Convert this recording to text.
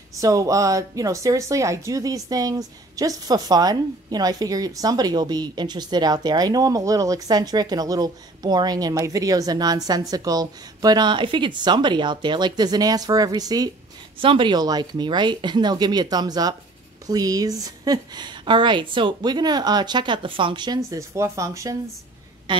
So, you know, seriously, I do these things just for fun. You know, I figure somebody will be interested out there. I know I'm a little eccentric and a little boring and my videos are nonsensical, but I figured somebody out there, like there's an ass for every seat. Somebody will like me, right? And they'll give me a thumbs up, please. All right, so we're going to check out the functions. There's 4 functions.